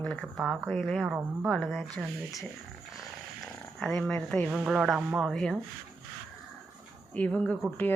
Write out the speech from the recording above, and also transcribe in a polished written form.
எங்களுக்கு பார்க்கையிலேயே ரொம்ப அழுகாச்சி வந்துருச்சு. அதே மாதிரி தான் இவங்களோட அம்மாவையும் இவங்க குட்டியாக.